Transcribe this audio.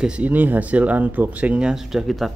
Guys, ini hasil unboxingnya sudah kita.